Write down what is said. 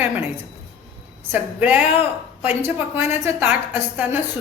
काय म्हणायचं, सगळ्या पंचपक्वानाचं ताट असताना.